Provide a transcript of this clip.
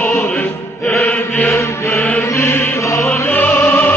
El bien germina ya.